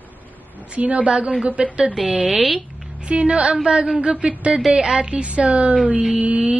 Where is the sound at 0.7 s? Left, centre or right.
Right.